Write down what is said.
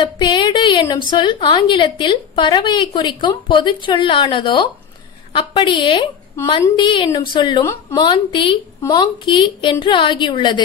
Pad என்னும் சொல் ஆங்கிலத்தில் பறவையை குறிக்கும் பொதுச் சொல்லானதோ, அப்படியே மந்தி என்னும் சொல்லும் மாந்தி, மாங்கி என்று ஆகியுள்ளது.